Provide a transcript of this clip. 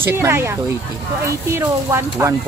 Pira ya? 280. 280 ro one pack.